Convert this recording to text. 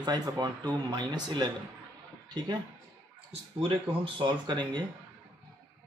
5 upon 2 minus 11, ठीक है। इस पूरे को हम सॉल्व करेंगे।